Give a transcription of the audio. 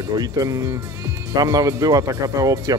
I tam nawet była taka ta opcja.